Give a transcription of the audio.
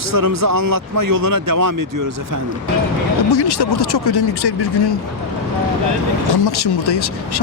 Dostlarımıza anlatma yoluna devam ediyoruz efendim. Bugün işte burada çok önemli güzel bir günün anmak için buradayız.